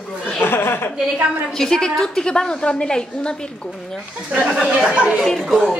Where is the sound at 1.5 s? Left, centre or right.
Centre.